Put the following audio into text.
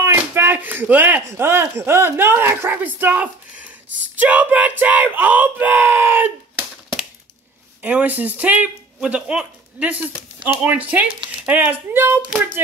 Back. No, that crappy stuff. Stupid tape open! And this is tape with the orange. This is orange tape, and it has no